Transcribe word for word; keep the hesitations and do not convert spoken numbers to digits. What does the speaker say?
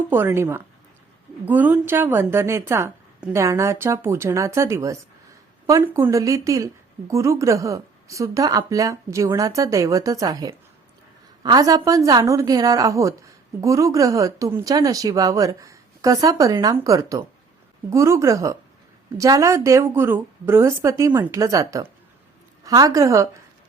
पौर्णिमा गुरूंच्या वंदनेचा, ज्ञानाच्या पूजनाचा दिवस. पण कुंडलीतील गुरुग्रह सुद्धा आपल्या जीवनाचा दैवतच आहे. आज आपण जाणून घेणार आहोत, गुरुग्रह तुमच्या नशिबावर कसा परिणाम करतो. गुरुग्रह, ज्याला देवगुरु बृहस्पती म्हटलं जातं, हा ग्रह.